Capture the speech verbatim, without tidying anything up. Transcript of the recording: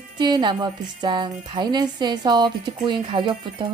비트 암호화폐 시장 바이낸스에서 비트코인 가격부터.